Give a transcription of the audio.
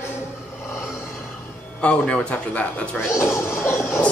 Oh, no, it's after that. That's right.